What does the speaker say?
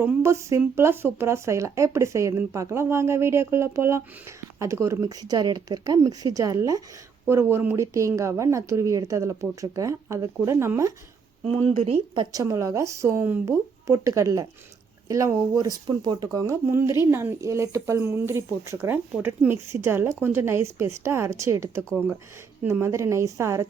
ரொம்ப சிம்பிளாக சூப்பராக செய்யலாம். எப்படி செய்யறதுன்னு பார்க்கலாம். வாங்க வீடியோக்குள்ளே போகலாம். அதுக்கு ஒரு மிக்சி ஜார் எடுத்திருக்கேன். மிக்சி ஜாரில் ஒரு முடி தேங்காவை நான் துருவி எடுத்து அதில் போட்டிருக்கேன். அது கூட நம்ம முந்திரி, பச்சை மிளகா, சோம்பு, பொட்டுக்கடலை எல்லாம் ஒவ்வொரு ஸ்பூன் போட்டுக்கோங்க. முந்திரி நான் 7-8 பல் முந்திரி போட்டிருக்கிறேன். போட்டுட்டு மிக்சி ஜாரில் கொஞ்சம் நைஸ் பேஸ்ட்டாக அரைச்சி எடுத்துக்கோங்க. இந்த மாதிரி நைஸாக அரைச்சி.